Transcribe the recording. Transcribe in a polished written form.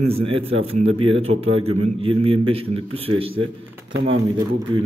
Evinizin etrafında bir yere toprağa gömün. 20-25 günlük bir süreçte tamamıyla bu büyünün